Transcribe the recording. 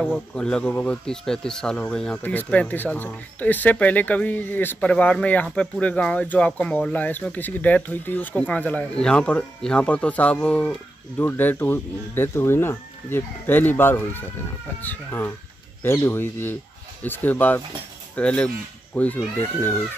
लगभग 30-35 साल हो गए यहाँ पे। 30-35 साल से। तो इससे पहले कभी इस परिवार में यहाँ पे पूरे गांव जो आपका मोहल्ला है इसमें किसी की डेथ हुई थी, उसको कहाँ जलाया? यहाँ पर तो साहब जो डेथ हुई ना, ये पहली बार हुई सर यहाँ। अच्छा। हाँ, पहली हुई थी, इसके बाद पहले कोई डेथ नहीं हुई।